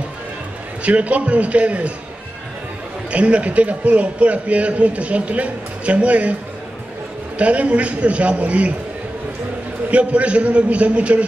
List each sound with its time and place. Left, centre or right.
0.8 s a man's voice: right
3.1 s a man's voice: right
7.3 s a man's voice: right
9.8 s a man's voice: right